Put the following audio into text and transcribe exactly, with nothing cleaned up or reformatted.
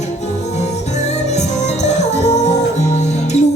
밤이 새도록.